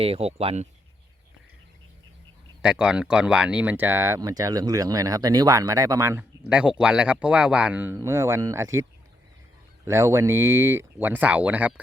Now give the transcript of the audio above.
6 วัน แต่ก่อนหว่านนี่มันจะเหลืองๆเลยนะครับตอนนี้หว่านมาได้ประมาณได้6 วันแล้วครับ เพราะว่าหว่านเมื่อวันอาทิตย์ แล้ววันนี้วันเสาร์นะครับ